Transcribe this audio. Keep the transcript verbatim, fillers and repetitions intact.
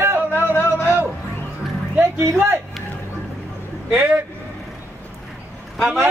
เร็วเร็วเร็วเร็ว เจ๊กี่ด้วย เอก มา